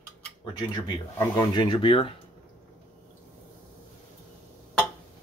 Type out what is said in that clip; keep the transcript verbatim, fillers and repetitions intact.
or ginger beer. I'm going ginger beer.